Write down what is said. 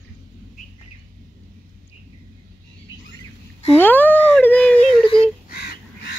वो उड़ गई, उड़ गई।